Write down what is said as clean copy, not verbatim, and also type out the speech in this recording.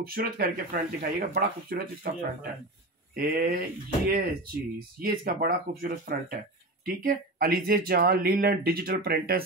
खूबसूरत करके फ्रंट दिखाइएगा, बड़ा खूबसूरत इसका फ्रंट है। ये चीज, ये इसका बड़ा खूबसूरत फ्रंट है, ठीक है। अलीजे जान Leland digital print है।